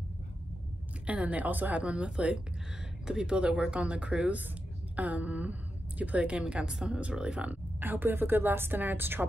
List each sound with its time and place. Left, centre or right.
1.0 s a woman's voice: centre